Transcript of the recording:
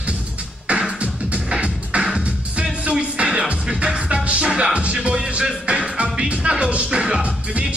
Sensu istnienia w swych tekstach szukam, się boję, że zbyt ambitna to sztuka, by mieć